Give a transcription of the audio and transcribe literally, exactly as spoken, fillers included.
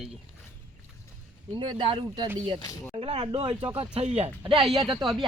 એનો દારૂ ઉતાર દઈએ. બંગલા અડ્ડો હોય ચોક્કસ થઈ યાર. અરે અહીંયા જતો અભી.